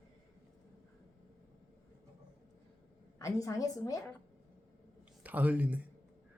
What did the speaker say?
안 이상해, 승우야? 다 흘리네.